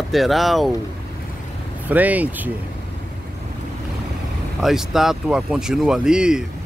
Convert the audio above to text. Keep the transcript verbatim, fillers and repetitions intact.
Lateral, frente. A estátua continua ali.